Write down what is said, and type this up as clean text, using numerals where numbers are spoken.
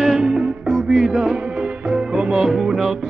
En tu vida como una.